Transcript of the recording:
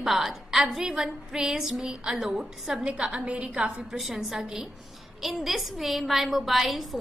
बाद everyone praised me a lot, सबने मेरी काफ़ी प्रशंसा की। In this way my mobile phone.